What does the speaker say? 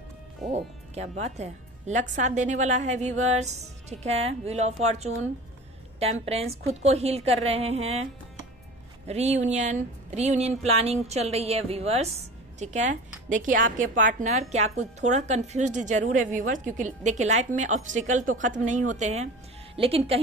ओह क्या बात है, लक साथ देने वाला है व्यूअर्स, ठीक है। Wheel of Fortune, temperance, खुद को हील कर रहे हैं, रीयूनियन प्लानिंग चल रही है व्यूअर्स, ठीक है। देखिए आपके पार्टनर क्या कुछ थोड़ा कंफ्यूज्ड जरूर है व्यूअर्स, क्योंकि देखिए लाइफ में ऑब्स्टिकल तो खत्म नहीं होते हैं, लेकिन कहीं।